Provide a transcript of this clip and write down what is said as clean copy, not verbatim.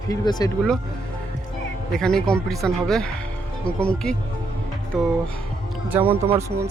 ফিরবে সেটগুলো, এখানেই কম্পিটিশান হবে মুখোমুখি। তো যেমন তোমার সুমন।